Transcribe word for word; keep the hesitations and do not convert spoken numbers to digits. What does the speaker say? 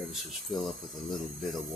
Crevices fill up with a little bit of water.